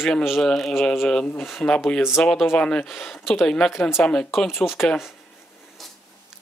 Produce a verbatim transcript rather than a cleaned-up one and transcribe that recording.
Wiemy, że, że, że nabój jest załadowany. Tutaj nakręcamy końcówkę.